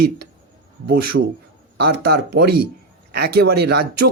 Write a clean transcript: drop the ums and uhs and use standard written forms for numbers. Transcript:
বসু। আর তারপরই একেবারে রাজ্য।